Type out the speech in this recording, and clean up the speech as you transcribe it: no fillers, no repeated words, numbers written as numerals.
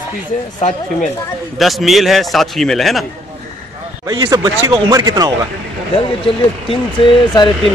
Piece है, 7 female है। 10 mail है, 7 फीमेल है ना। भाई ये सब बच्चे का उम्र कितना होगा? इधर के चलिए 3 से 3.5।